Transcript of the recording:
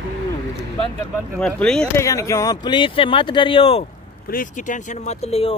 बंद कर, बंद कर। पुलिस स्टेशन क्यों? पुलिस से मत डरियो, पुलिस की टेंशन मत लियो।